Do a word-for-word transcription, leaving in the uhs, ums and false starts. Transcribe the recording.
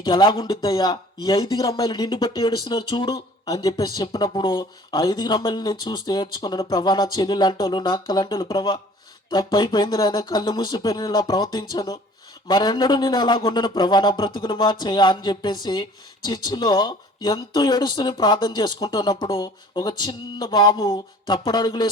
నీకు ఎలాగుండిద్దయ్యా, ఈ ఐదుగురు అమ్మాయిలు నిన్ను బట్టి ఏడుస్తున్నారు చూడు అని చెప్పేసి చెప్పినప్పుడు ఆ ఐదుగురు అమ్మాయిలు నేను చూస్తూ ఏడ్చుకున్నాను. ప్రభా, నా చెల్లెలు అంటోళ్ళు, నా అక్కలంటోళ్ళు, ప్రభా తప్పు అయిపోయింది నాయన, కళ్ళు మూసిపోయిన ఇలా ప్రవర్తించాను, మరెన్నడూ నేను అలాగుండను ప్రభా, నా బ్రతుకును మార్చేయ అని చెప్పేసి చర్చిలో ఎంతో ఏడుస్తూనే ప్రార్థన చేసుకుంటున్నప్పుడు ఒక చిన్న బాబు తప్పడడుగులు.